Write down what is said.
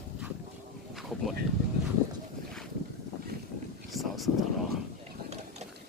ครบหมด เสาสตร.